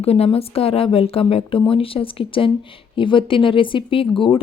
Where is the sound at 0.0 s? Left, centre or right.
Left.